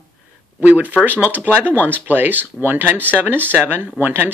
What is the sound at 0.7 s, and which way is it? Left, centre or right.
Speech, right.